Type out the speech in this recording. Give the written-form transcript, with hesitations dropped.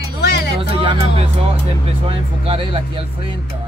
Duele Entonces ya se empezó a enfocar él aquí al frente, ¿va?